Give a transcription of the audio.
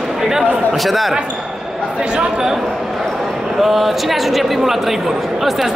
Așadar, Se joacă. Cine ajunge primul la 3 goluri? Astea.